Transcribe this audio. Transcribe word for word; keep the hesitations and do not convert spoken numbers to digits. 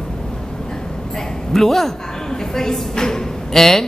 Right. Blue lah. Ah, the first is blue. And.